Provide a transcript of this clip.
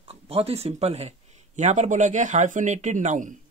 बहुत ही सिंपल है। यहाँ पर बोला गया है हाइफनेटेड नाउन।